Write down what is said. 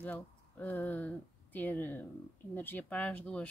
Ter energia para as duas.